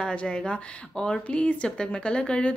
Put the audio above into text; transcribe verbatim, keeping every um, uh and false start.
आ जाएगा। और प्लीज़ जब तक मैं कलर कर रही हूँ।